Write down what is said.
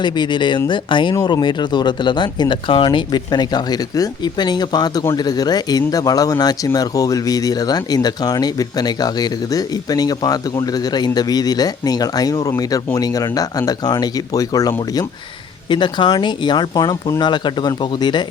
வீதியிலிருந்து 500 metre தூரத்தில் தான் இந்த காணி விற்பனைக்காக இருக்குது. இப்போ நீங்கள் பார்த்து கொண்டிருக்கிற இந்த வளவு நாச்சிமார் கோவில் வீதியில் தான் இந்த காணி விற்பனைக்காக இருக்குது. இப்போ நீங்கள் பார்த்து கொண்டிருக்கிற இந்த வீதியில் நீங்கள் 500 மீட்டர் போனீங்கன்னா அந்த காணிக்கு போய்க்கொள்ள முடியும். இந்த காணி யாழ்ப்பாணம் புன்னாலைக்கட்டுவன் பகுதியில்.